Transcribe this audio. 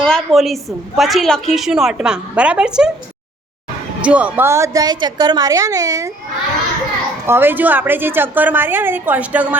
જવાબ બોલીશું, પછી લખીશું નોટમાં, બરાબર છે? જુઓ, બધાએ ચક્કર માર્યા ને? હવે જો આપણે જે ચક્કર માર્યા ને તે કોષ્ટકમાં.